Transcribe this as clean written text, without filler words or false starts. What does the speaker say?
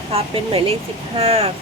ค่ะเป็นหมายเลข15